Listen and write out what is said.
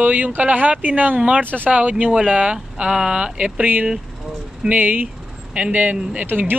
So yung kalahati ng March sa sahod nyo wala, April, May, and then itong June.